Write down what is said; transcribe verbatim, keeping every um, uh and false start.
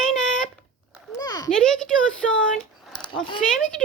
Zeynep. Ne? Nereye gidiyorsun? Afiyeye mi gidiyorsun?